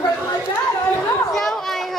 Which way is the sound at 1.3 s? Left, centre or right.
Centre.